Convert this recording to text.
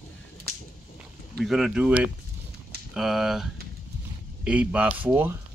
We're gonna do it 8 by 4.